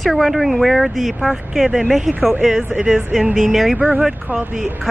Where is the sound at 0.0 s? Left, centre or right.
Centre.